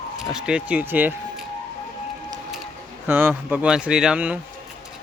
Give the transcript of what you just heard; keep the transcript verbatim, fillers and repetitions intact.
આ સ્ટેચ્યુ છે, હા, ભગવાન શ્રી રામનું.